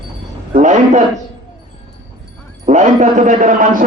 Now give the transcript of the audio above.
Line touch దగ్గర మనిషి.